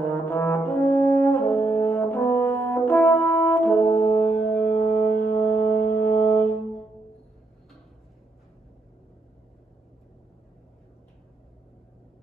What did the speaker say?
(no speech)